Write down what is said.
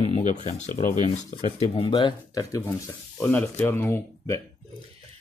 موجب 5. برافو يا مستر. رتبهم بقى، ترتيبهم سهل. قلنا الاختيار إن هو باء.